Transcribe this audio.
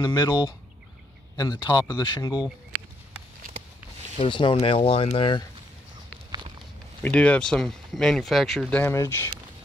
The middle and the top of the shingle. There's no nail line there. We do have some manufacturer damage.